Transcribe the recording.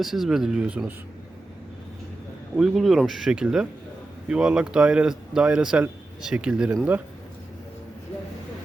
Siz belirliyorsunuz. Uyguluyorum şu şekilde. Yuvarlak dairesel şekillerinde.